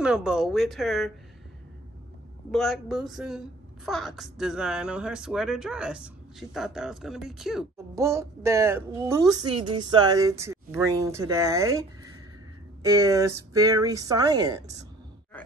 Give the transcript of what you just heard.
With her black boots and fox design on her sweater dress. She thought that was going to be cute. The book that Lucy decided to bring today is Fairy Science.